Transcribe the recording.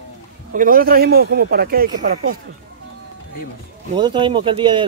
Porque nosotros trajimos como para qué, que para postre. Nosotros trajimos aquel día.